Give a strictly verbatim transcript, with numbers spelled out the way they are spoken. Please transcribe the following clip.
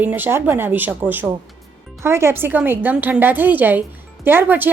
શાક બનાવી શકો છો. હવે કેપ્સિકમ એકદમ ઠંડા થઈ જાય ત્યાર પછી.